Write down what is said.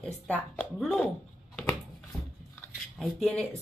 Está blue. Ahí tiene.